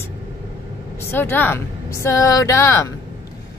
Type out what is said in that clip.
So dumb. So dumb.